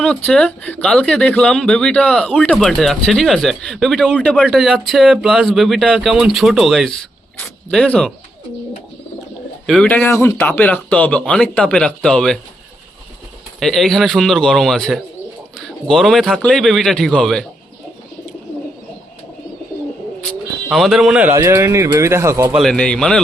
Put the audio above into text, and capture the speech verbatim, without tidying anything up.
হচ্ছে কালকে দেখলাম বেবিটা উল্টে পাল্টে যাচ্ছে, ঠিক আছে? বেবিটা উল্টে পাল্টে যাচ্ছে, প্লাস বেবিটা কেমন ছোট গাইস, দেখেছো? এই বেবিটাকে এখন তাপে রাখতে হবে, অনেক তাপে রাখতে হবে। এইখানে সুন্দর গরম আছে, গরমে থাকলেই বেবিটা ঠিক হবে। আমাদের মনে হয় রাজা রানীর বেবি দেখা কপালে নেই, মানে।